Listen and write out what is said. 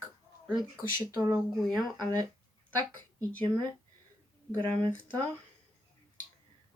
Lekko się to loguje, ale tak, idziemy, gramy w to.